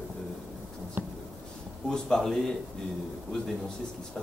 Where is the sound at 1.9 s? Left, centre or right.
Centre.